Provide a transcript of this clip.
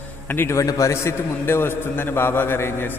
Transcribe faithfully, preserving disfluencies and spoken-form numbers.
అంటే ఇటువంటి పరిస్థితి ముందే వస్తుందని బాబా గారు ఏం చేశారు?